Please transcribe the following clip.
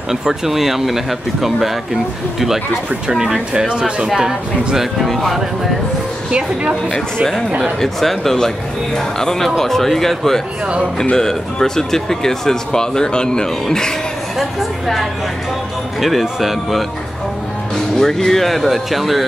Unfortunately, I'm going to have to come back and do this paternity test or something. Exactly. He has to do a It's sad. It's sad though. I don't know if I'll show you guys, but in the birth certificate it says father unknown. That's so sad. It is sad, but we're here at Chandler.